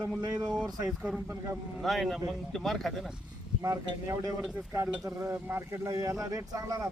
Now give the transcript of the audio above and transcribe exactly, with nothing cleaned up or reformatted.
लई over size करून पण का नाही ना, मग ते मार खाते ना. मार्केट एवढ्यावरच काढलं तर मार्केटला याला रेट चांगला राहतो.